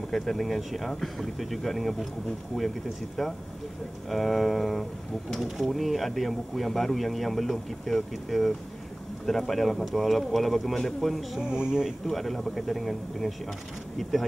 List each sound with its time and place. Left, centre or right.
0.1 s speech: centre
11.4 s speech: right
12.1 s speech: centre